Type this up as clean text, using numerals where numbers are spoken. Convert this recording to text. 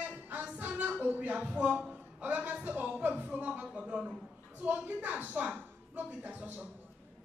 Ansa na okuafoɔ ɔbɛka sɛ ɔrekɔ afuom akɔkɔdɔ no, so ɔnkita asɔ a, na okita sɔsɔ.